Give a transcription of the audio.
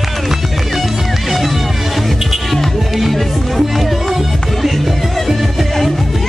La vida es un juego, hoy me tocó perder.